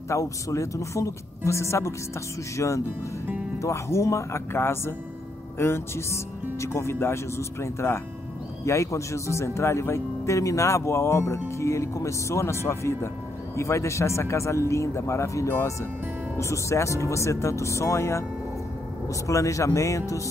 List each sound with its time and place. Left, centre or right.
0.1 s speech: left